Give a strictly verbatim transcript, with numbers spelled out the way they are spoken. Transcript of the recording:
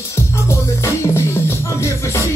I'm on the T V. I'm here for she.